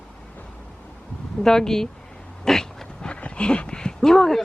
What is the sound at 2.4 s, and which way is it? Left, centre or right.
Dog, centre.